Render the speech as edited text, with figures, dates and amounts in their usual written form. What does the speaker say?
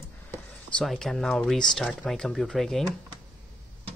So I can now restart my computer again.